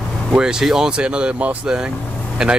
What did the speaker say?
Which he owns another Mustang, a